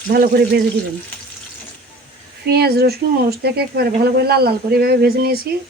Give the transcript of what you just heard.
ভালো করে ভেজে দিবেন। পেঁয়াজ, রসুন, মরিচটাকে একবারে ভালো করে লাল লাল করে এভাবে ভেজে নিয়েছি।